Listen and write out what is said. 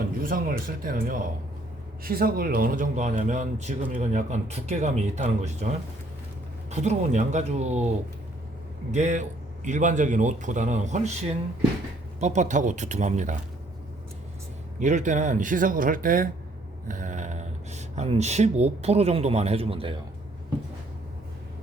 유성을 쓸 때는요, 희석을 어느 정도 하냐면 지금 이건 약간 두께감이 있다는 것이죠. 부드러운 양가죽의 일반적인 옷보다는 훨씬 뻣뻣하고 두툼합니다. 이럴 때는 희석을 할 때 한 15% 정도만 해주면 돼요.